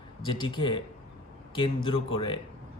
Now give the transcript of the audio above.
যেটিকে কেন্দ্র করে।